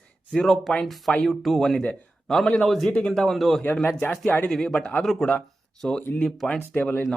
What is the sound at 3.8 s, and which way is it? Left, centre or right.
Speech, left.